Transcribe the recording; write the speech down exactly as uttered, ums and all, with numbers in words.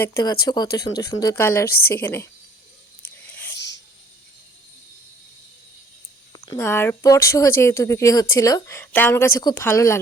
দেখতে পাচ্ছ কত সুন্দর সুন্দর কালার্স এখানে। আর পট সহ যেহেতু বিক্রি হচ্ছিল, তাই আমার কাছে খুব ভালো লাগলো।